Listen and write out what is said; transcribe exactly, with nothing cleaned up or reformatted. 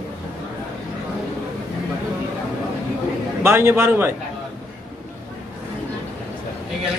பாய், இங்கே பாருங்க பாய்.